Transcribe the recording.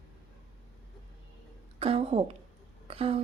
96 9